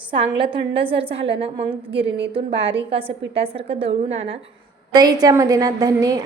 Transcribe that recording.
चांगलं थंड जर झालं ना मग गिरणीतून बारीक असं पिठासारखं दळून आणा. आता याच्यामध्ये ना धने.